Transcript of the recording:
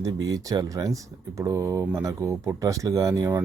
ఇది BHEL friends. ఇప్పుడు మనకు పుట్రస్లు కానివ్వండి.